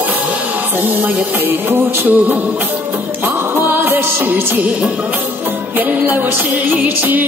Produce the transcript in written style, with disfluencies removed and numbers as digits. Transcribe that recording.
怎么也飞不出花花的世界。原来我是一只。